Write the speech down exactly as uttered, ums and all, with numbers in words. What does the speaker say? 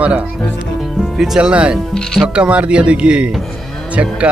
हमारा, फिर चलना है। छक्का मार दिया, देखिए छक्का।